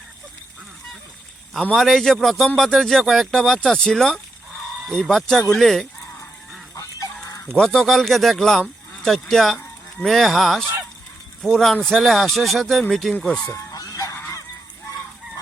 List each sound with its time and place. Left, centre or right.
1.7 s speech: centre
7.5 s speech: centre
11.9 s speech: centre
13.2 s speech: centre
13.5 s fowl: left